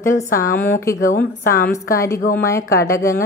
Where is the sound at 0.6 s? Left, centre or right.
Centre.